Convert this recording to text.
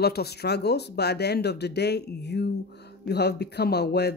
Lot of struggles, but at the end of the day, you have become aware.